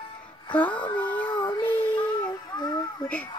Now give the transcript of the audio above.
Call me on me.